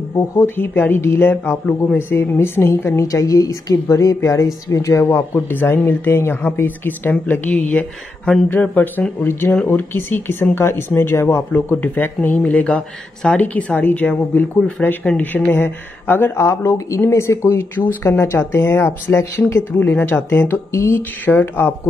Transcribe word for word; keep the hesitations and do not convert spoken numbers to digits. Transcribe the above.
बहुत ही प्यारी डील है, आप लोगों में से मिस नहीं करनी चाहिए। इसके बड़े प्यारे इसमें जो है वो आपको डिज़ाइन मिलते हैं। यहाँ पे इसकी स्टैंप लगी हुई है, hundred percent original और किसी किस्म का इसमें जो है वो आप लोग को डिफेक्ट नहीं मिलेगा। सारी की सारी जो है वो बिल्कुल फ्रेश कंडीशन में है। अगर आप लोग इनमें से कोई चूज़ करना चाहते हैं, आप सिलेक्शन के थ्रू लेना चाहते हैं, तो ईच शर्ट आपको।